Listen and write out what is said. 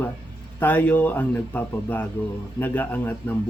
Tayo ang nagpapabago, nag-aangat ng